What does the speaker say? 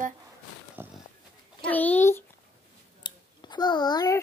3, 4.